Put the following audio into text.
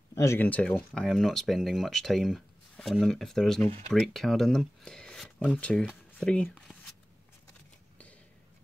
As you can tell, I am not spending much time on them if there is no break card in them. 1, 2, 3.